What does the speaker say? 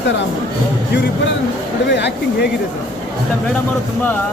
ರಾಮ್ ಇವರಿಬ್ಬರ ನಡುವೆ ಆ್ಯಕ್ಟಿಂಗ್ ಹೇಗಿದೆ ಸರ್? ಇಲ್ಲ, ಮೇಡಮ್ ಅವರು ತುಂಬ.